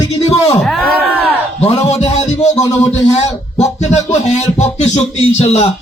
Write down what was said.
কি দিব? গণভোটে হ্যাঁ দিব, গণভোটে হ্যাঁ পক্ষে থাকবো, হ্যাঁ এর পক্ষের শক্তি ইনশাল্লাহ।